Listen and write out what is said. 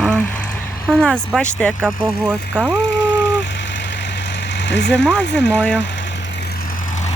У нас, бачите, яка погодка. О, зима зимою.